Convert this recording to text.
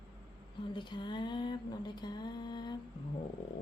นอนเลยครับ นอนเลยครับ โอ้โห